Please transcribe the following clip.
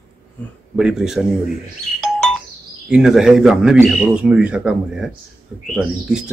बड़ी परेशानी हो रही है। इन तो है, हमने भी है, पड़ोस में भी ऐसा काम हो रहा है, तो पता नहीं किस।